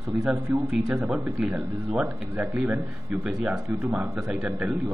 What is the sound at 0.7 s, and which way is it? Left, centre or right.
Speech, centre.